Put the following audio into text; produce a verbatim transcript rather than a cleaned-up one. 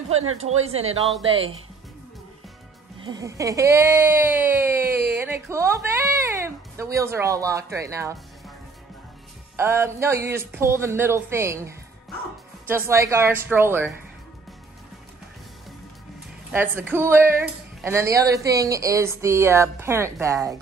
Putting her toys in it all day. Hey, isn't it cool, babe? The wheels are all locked right now. Um, no, you just pull the middle thing. Oh. Just like our stroller. That's the cooler. And then the other thing is the uh, parent bag.